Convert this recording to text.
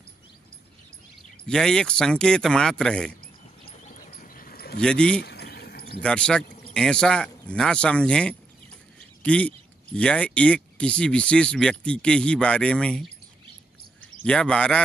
यह एक संकेत मात्र है। यदि दर्शक ऐसा ना समझें कि यह एक किसी विशेष व्यक्ति के ही बारे में है। यह 12।